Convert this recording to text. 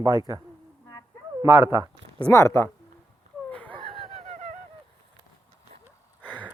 Bajkę. Marta. Z Marta.